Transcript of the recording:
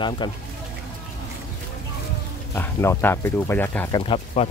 น้ำกัน เราตามไปดูบรรยากาศกันครับว่า